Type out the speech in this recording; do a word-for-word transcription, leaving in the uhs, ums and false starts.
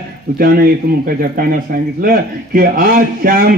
त्यानं एकमेकाच्या कानात सांगितलं की आज श्याम.